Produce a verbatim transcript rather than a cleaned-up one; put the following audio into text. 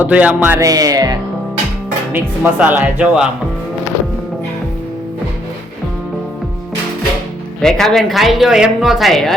બધું અમારે મિક્સ મસાલા છે જો આમાં. રેખાબેન ખાઈ લ્યો, એમ નો થાય.